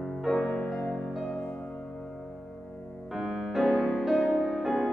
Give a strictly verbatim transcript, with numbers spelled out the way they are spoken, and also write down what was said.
(no speech)